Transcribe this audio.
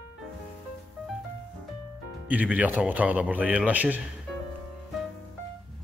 İri bir yataq otağı da burada yerləşir.